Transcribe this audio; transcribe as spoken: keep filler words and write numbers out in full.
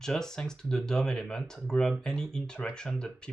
Just thanks to the D O M element, grab any interaction that people